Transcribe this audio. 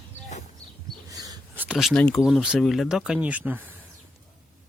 Страшненько воно все виглядає, звісно.